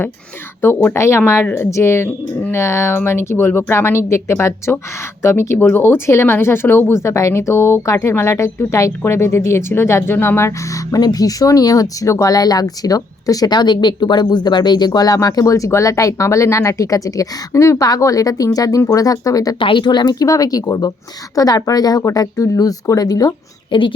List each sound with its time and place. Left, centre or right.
0.6 s speech: left
19.5 s speech: left
20.1 s speech: left
23.7 s a woman's voice: left